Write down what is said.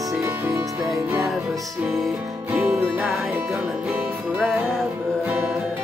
See things they never see. You and I are gonna live forever.